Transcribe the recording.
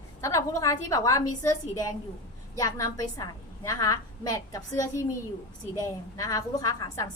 สำหรับคุณลูกค้าที่แบบว่ามีเสื้อสีแดงอยู่ อยากนำไปใส่นะคะ match กับเสื้อที่มีอยู่สีแดงนะคะ คุณลูกค้าขาสั่ง